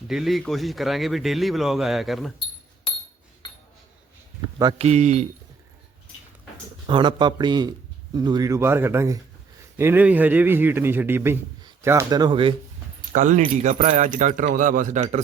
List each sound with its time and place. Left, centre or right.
0.1 s speech: centre
4.4 s speech: centre
6.8 s a man's voice: centre
13.1 s speech: right